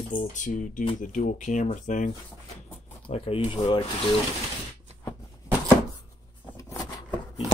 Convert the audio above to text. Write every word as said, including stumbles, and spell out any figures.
Able to do the dual camera thing like I usually like to do.